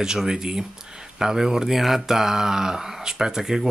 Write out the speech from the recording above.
Giovedì. L'avevo ordinata, aspetta che